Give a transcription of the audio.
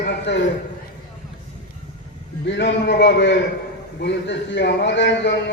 কাছে বিনম্রভাবে বলিতেছি, আমাদের জন্য।